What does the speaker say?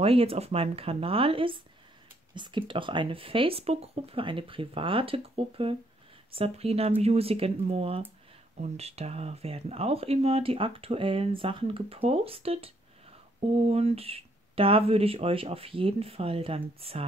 Jetzt auf meinem Kanal ist. Es gibt auch eine Facebook-Gruppe, eine private Gruppe, Sabrina Music and More. Und da werden auch immer die aktuellen Sachen gepostet. Und da würde ich euch auf jeden Fall dann zeigen.